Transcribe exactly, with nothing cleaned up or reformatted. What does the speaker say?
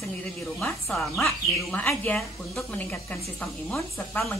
Sendiri di rumah selama di rumah aja untuk meningkatkan sistem imun serta.